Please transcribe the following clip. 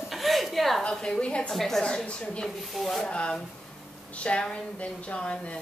Yeah. Okay, we had some Okay, sorry. questions from here before. Yeah. Sharon, then John, then